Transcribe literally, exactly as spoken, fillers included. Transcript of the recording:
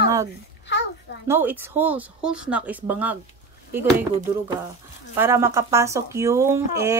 Bangag. No, it's holes. Holes nak is bangag. Igo, igo, duruga. Para makapasok yung air.